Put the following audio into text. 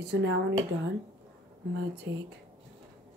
So now when you're done, I'm going to take